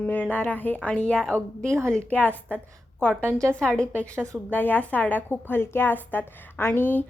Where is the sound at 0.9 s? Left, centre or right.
Centre.